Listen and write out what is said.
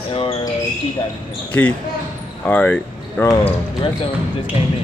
Or Keith Keith. All right. The rest of them just came in.